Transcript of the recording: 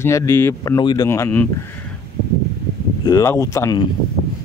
Dipenuhi dengan lautan.